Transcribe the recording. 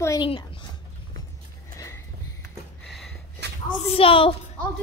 Explaining them. So.